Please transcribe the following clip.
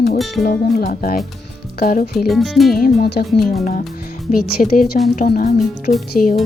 মানুষ লবণ লাগায়। কারো ফিলিংস নিয়ে মজাক নিও না। বিচ্ছেদের যন্ত্রণা মৃত্যুর চেয়েও।